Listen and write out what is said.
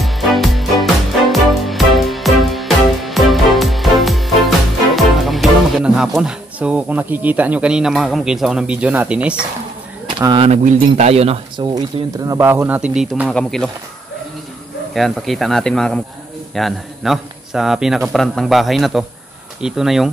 Mga kamukil, no, magandang hapon. So kung nakikita nyo kanina mga kamukil sa unang video natin is nag-welding tayo, no. So ito yung trabaho natin dito mga kamukil, oh. Yan, pakita natin mga kamukil. Yan, no. Sa pinaka-front ng bahay na to, ito na yung